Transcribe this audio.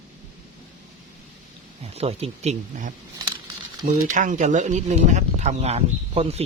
สวยจริง ๆ นะครับ มือช่างจะเลอะนิดนึงนะครับทำงานพ่นสี